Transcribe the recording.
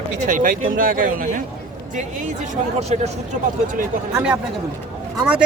পিছাই ভাই, তোমরা আগায়ও না। হ্যাঁ, যে এই যে সংঘর্ষ, এটা সূত্রপাত হয়েছিল, এই কথা আমি আপনাকে বলি, আমাদের।